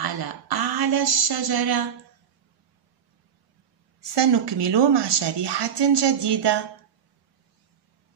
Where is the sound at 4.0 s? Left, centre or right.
Right.